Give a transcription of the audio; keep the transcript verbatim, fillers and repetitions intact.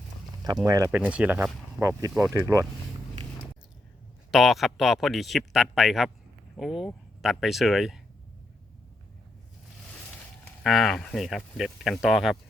ถ้าเมื่อยแล้วเป็นอย่างนี้แหละครับเบาผิดเบาถือรวด ต่อครับต่อพอดีคลิปตัดไปครับ โอ้ตัดไปเสย อ้าวนี่ครับ เด็ดกันต่อครับ